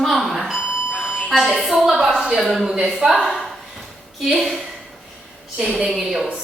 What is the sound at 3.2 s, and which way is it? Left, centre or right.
A woman's voice, centre.